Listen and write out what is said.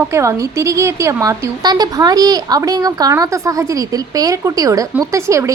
ഒക്കെ വാങ്ങി തിരികെ എത്തിയ മാത്യു തന്റെ ഭാര്യയെ അവിടെയെങ്ങും കാണാത്ത സാഹചര്യത്തിൽ പേരക്കുട്ടിയോട് മുത്തശ്ശി എവിടെ